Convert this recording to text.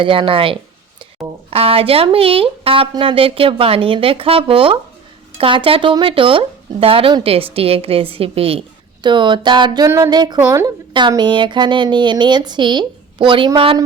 জানাই। আজ আমি আপনাদেরকে বানিয়ে দেখাবো কাঁচা টমেটোর দারুণ টেস্টি এক রেসিপি। তো তার জন্য দেখুন, আমি এখানে নিয়ে নিয়েছি পরিমাণ।